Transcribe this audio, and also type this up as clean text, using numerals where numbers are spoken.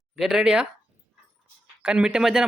Get రెడీయా? కానీ మిట్ట మధ్యాహ్నం.